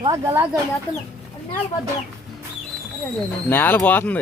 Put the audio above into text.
నేల పోతుంది.